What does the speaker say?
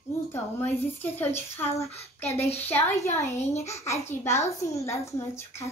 Então, mas esqueceu de falar pra deixar o joinha, ativar o sininho das notificações.